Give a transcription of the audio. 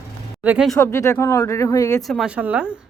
দেখেন সবজিটা এখন অলরেডি হয়ে গেছে মাশাআল্লাহ।